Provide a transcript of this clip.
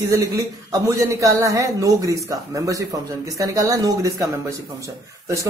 चीजें लिख ली। अब मुझे निकालना है नो ग्रीस का मेंबरशिप फंक्शन। किसका निकालना है? नो ग्रीस का मेंबरशिप फंक्शन। तो इसको